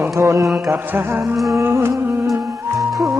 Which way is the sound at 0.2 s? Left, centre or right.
Right.